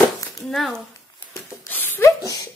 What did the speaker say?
Now, switch.